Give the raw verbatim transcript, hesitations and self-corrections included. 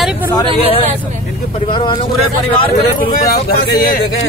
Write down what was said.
सारे इनके परिवार वालों को पूरे परिवार के पूरे प्रूफ है, आप घर के ये देखें।